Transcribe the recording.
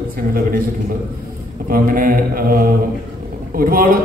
സിനിമയിൽ അഭിനയിച്ചിട്ടുണ്ട്. അപ്പൊ അങ്ങനെ ഒരുപാട്.